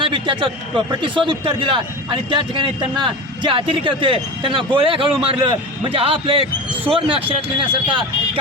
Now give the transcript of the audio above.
बी त्याचं प्रतिशोध उत्तर दिला आणि त्या ठिकाणी त्यांना जे अतिरेकी होते त्यांना गोळ्या घालून मारलं. म्हणजे हा आपलं एक सुवर्ण अक्षरात लिहिण्यासारखा.